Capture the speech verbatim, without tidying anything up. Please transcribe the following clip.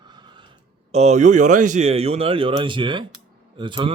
어, 요 열한 시에, 요 날 열한 시에 저는